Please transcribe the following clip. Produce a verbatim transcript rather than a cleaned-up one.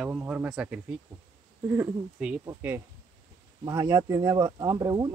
Mejor me sacrifico. Sí, porque más allá tenía hambre uno.